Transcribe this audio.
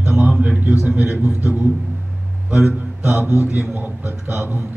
तमाम लड़कियों से मेरे गुफ्तगू पर ताबूत ये मोहब्बत का अब हम।